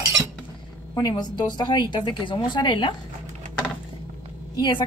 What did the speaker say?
Ponemos dos tajaditas de queso mozzarella y esa